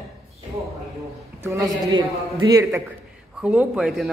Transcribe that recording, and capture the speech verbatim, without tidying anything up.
Ё-моё. Это у нас дверь. Дверь так хлопает и